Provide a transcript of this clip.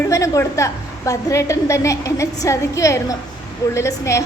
മുഴുവനും കൊടുത്ത ഭദ്രേട്ടൻ തന്നെ എന്നെ ചതിക്കുമായിരുന്നു. ഉള്ളിൽ സ്നേഹം.